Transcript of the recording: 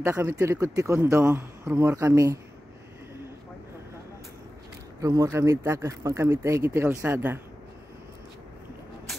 Da kami ti likod ti kondo. Rumor kami. Rumor kami ta pang kami tayo ti kalsada.